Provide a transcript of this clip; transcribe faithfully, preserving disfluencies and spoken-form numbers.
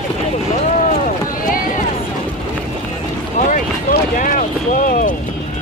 Feel the love. Yeah. All right, slow it down, slow.